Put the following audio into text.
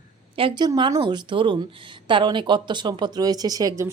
একজন মানুষ ধরুন তার অনেক অর্থ সম্পদ রয়েছে, সে একজন।